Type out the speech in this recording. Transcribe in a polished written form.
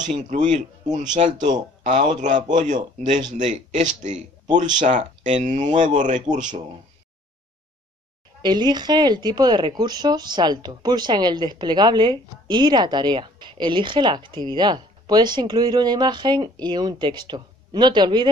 Incluir un salto a otro apoyo desde este. Pulsa en Nuevo recurso. Elige el tipo de recurso Salto. Pulsa en el desplegable Ir a tarea. Elige la actividad. Puedes incluir una imagen y un texto. No te olvides.